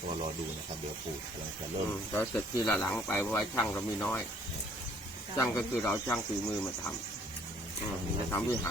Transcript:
ก็รอดูนะครับ เดี๋ยวปู่กำลังจะเริ่ม เราเสร็จทีละหลังไปเพราะว่าช่างเรามีน้อย ช่างก็คือเราช่างฝีมือมาทำจะทำวิหาร